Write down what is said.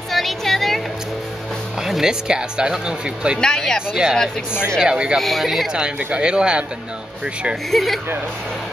On each other? On this cast, I don't know if you've played Not yet, but we still have 6 more shows. Yeah, we've got plenty of time to go. It'll happen though, for sure.